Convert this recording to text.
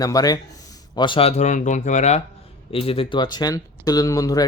নাম্বারে। অসাধারণ drone camera, এই যে দেখতে পাচ্ছেন। চলুন বন্ধুরা।